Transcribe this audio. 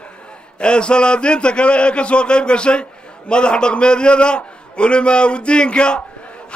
Ee salaadiinta kale ee ka soo qayb gashay, madax dhaqmeedyada, culimaaudiinka.